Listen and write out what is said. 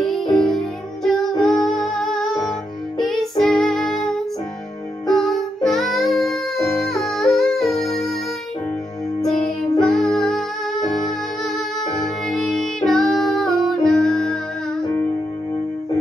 Angel voices on night divine, oh night.